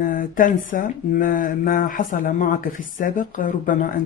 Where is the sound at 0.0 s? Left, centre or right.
Left.